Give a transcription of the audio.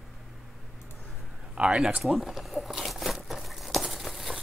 All right, next one.